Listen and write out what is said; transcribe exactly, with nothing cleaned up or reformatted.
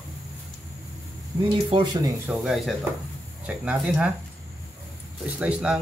Mini portioning. So guys, eto. Check natin ha. So slice lang.